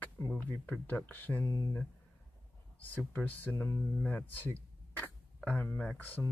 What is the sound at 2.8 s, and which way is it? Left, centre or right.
Speech, left.